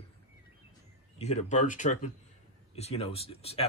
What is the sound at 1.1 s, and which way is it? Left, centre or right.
Speech, left.